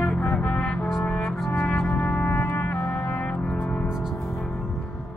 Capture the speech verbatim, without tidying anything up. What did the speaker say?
Figure how to do this.